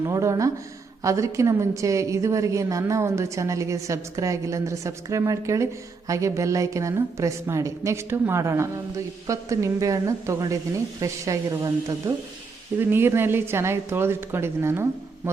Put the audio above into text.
ನೋಡೋಣ. ಅದಕ್ಕಿಂತ ಮುಂಚೆ ಇದುವರೆಗೆ ನನ್ನ ಒಂದು ಚಾನಲ್ಗೆ ಸಬ್ಸ್ಕ್ರೈಬ್ ಆಗಿಲ್ಲ ಅಂದರೆ ಸಬ್ಸ್ಕ್ರೈಬ್ ಮಾಡ್ಕೊಳ್ಳಿ, ಹಾಗೆ ಬೆಲ್ ಐಕನನ್ನು ಪ್ರೆಸ್ ಮಾಡಿ. ನೆಕ್ಸ್ಟು ಮಾಡೋಣ. ಒಂದು 20 ನಿಂಬೆಹಣ್ಣು ತೊಗೊಂಡಿದ್ದೀನಿ, ಫ್ರೆಶ್ ಆಗಿರುವಂಥದ್ದು. ಇದು ನೀರಿನಲ್ಲಿ ಚೆನ್ನಾಗಿ ತೊಳೆದಿಟ್ಕೊಂಡಿದ್ದೀನಿ ನಾನು.